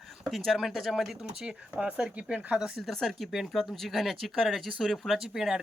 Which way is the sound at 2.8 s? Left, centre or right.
Centre.